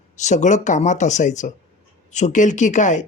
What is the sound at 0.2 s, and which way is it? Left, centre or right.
Speech, left.